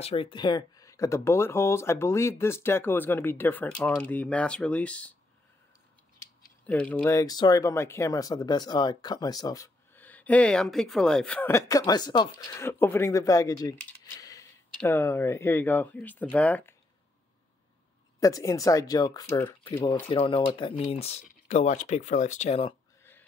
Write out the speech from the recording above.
Right there. Got the bullet holes. I believe this deco is going to be different on the mass release. There's the legs. Sorry about my camera. It's not the best. Oh, I cut myself. Hey, I'm Pig for Life. I cut myself opening the packaging. All right, here you go. Here's the back. That's inside joke for people if you don't know what that means. Go watch Pig for Life's channel.